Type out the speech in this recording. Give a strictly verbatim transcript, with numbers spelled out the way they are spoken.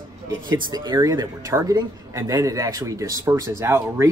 It hits the area that we're targeting, and then it actually disperses out.